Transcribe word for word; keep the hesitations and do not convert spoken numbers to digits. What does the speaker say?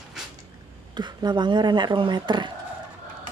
Duh, lawangnya ora nek rong meter.